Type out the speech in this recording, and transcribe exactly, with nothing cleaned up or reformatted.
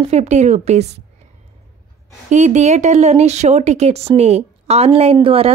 Fifty rupees. ఈ థియేటర్లోని show టికెట్స్ని online ద్వారా.